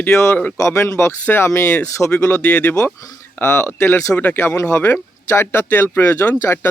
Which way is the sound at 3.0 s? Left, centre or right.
Left.